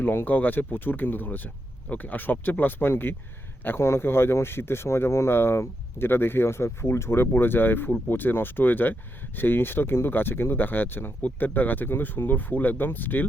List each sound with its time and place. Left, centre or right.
0.0 s a man's voice: left